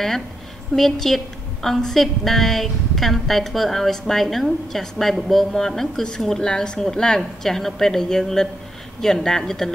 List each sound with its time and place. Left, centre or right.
0.7 s a woman's voice: centre